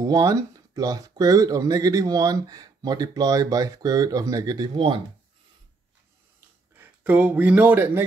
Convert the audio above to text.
1 plus square root of negative 1 multiplied by square root of negative 1. So we know that